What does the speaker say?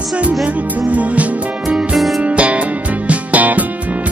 Ascendente.